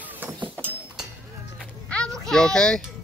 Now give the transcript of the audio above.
I'm okay. You okay?